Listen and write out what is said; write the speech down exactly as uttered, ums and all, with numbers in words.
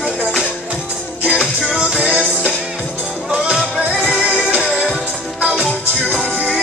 Get to this. Oh, baby, I want you here.